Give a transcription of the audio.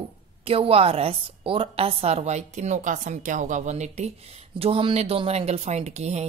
QRS और SRY तीनों का सम क्या होगा 180। जो हमने दोनों एंगल फाइंड किए हैं।